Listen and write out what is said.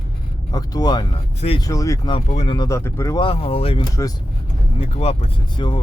Актуальна. Цей чоловік нам повинен надати перевагу, але він щось не квапиться цього.